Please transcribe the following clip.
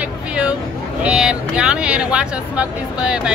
Pay-per-view and go on ahead and watch us smoke this bud, baby.